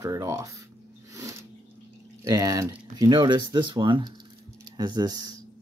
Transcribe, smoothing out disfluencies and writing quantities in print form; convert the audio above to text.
It off. And if you notice, this one has this